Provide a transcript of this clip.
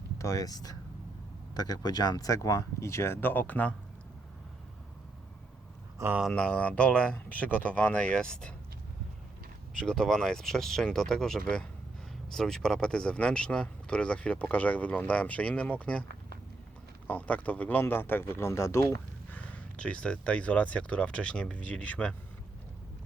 To jest, tak jak powiedziałem, cegła idzie do okna, a na dole przygotowana jest przestrzeń do tego, żeby zrobić parapety zewnętrzne, które za chwilę pokażę, jak wyglądają przy innym oknie. O, tak to wygląda, tak wygląda dół, czyli ta izolacja, która wcześniej widzieliśmy.